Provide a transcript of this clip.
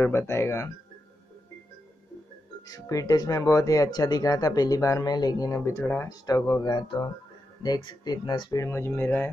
बताएगा। Speed test में बहुत ही अच्छा दिखा था पहली बार में, लेकिन अभी थोड़ा स्टक हो गया। तो देख सकते इतना स्पीड मुझे मिल रहा है।